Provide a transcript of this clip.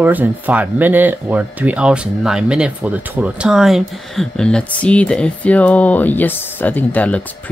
Hours and 5 minutes or 3 hours and 9 minutes for the total time. And let's see the infill. Yes, I think that looks pretty.